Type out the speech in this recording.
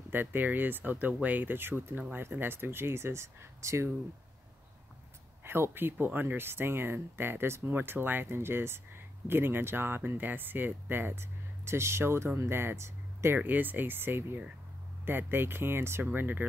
That there is the way, the truth, and the life, and that's through Jesus, to help people understand that there's more to life than just getting a job and that's it. That to show them that there is a savior, that they can surrender their